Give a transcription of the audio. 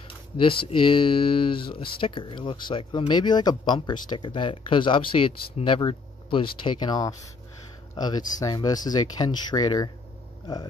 This is a sticker, it looks like. Well, maybe like a bumper sticker, that because obviously it's never was taken off of its thing. But this is a Ken Schrader.